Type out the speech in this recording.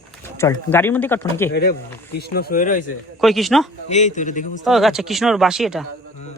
চল গাড়ির মধ্যে কাটবো নাকি? এটা কৃষ্ণ শুয়ে রয়েছে। কই কৃষ্ণ? এই তো এটা দেখে বুঝতে। ও আচ্ছা, কৃষ্ণর বাসি এটা।